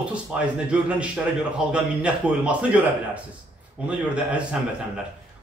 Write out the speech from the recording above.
30%-nə görülən işlərə görə xalqa minnət qoyulmasını görə bilərsiniz. Ona görə də əziz həmvətənlər,